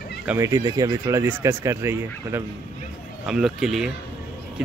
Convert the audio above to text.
Committee देखिए अभी थोड़ा डिस्कस कर रही है, मतलब हम लोग के लिए। कि।